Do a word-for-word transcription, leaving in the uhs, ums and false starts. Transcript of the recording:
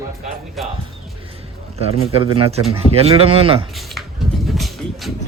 ಕಾರ್ಮಿಕರ ದಿನಾಚರಣೆ. ಎಲ್ಲಿಡಮ ಇವನ್ನ?